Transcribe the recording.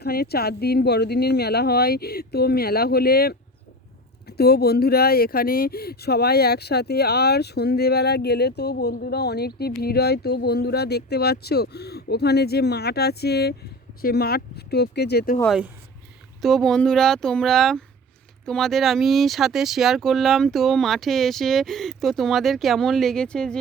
এখানে 4 দিন বড়দিনের মেলা হয়। তো মেলা হলে তো বন্ধুরা এখানে সবাই একসাথে, আর সন্ধেবেলা গেলে তো বন্ধুরা অনেকটি ভিড় হয়। তো বন্ধুরা দেখতে পাচ্ছ ওখানে যে মাঠ আছে, সে মাঠ টপকে যেতে হয়। তো বন্ধুরা তোমাদের আমি সাথে শেয়ার করলাম। তো মাঠে এসে তো তোমাদের কেমন লেগেছে যে।